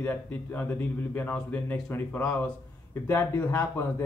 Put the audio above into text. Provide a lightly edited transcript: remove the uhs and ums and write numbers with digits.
That the deal will be announced within the next 24 hours. If that deal happens,